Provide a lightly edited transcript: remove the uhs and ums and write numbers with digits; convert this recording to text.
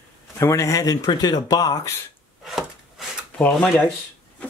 I went ahead and printed a box for all of my dice.